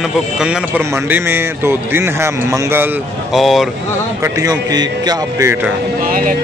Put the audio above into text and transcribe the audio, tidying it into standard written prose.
कंगनपुर मंडी में। तो दिन है मंगल और कटियों की क्या अपडेट है।